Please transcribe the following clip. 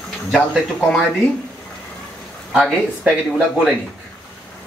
জালটা একটু কমায় দিই, আগে স্প্যাগেটিগুলো গলে নিক।